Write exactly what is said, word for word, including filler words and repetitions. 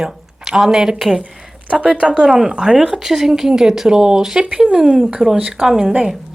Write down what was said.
안에 이렇게 짜글짜글한 알같이 생긴 게 들어 씹히는 그런 식감인데.